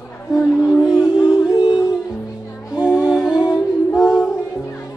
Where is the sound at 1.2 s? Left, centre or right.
Left.